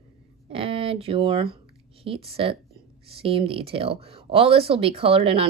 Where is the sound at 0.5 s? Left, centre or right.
Centre.